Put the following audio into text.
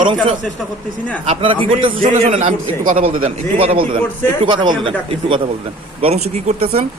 চেষ্টা করতেছি না। আপনারা কি করতেছেন? শোনেন শোনেন, আমি একটু কথা বলতে দেন, একটু কথা বলতে দেন, একটু কথা বলতে দেন, একটু কথা বলতে দেন। বরঞ্চ কি করতেছেন?